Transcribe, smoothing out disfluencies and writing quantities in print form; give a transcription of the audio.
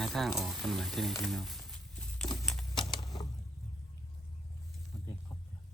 าทางออกกันมาที่นี่พี่น้อง มันเป็นครอบ